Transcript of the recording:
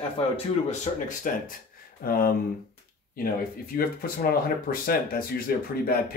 FiO2 to a certain extent. You know, if you have to put someone on 100%, that's usually a pretty bad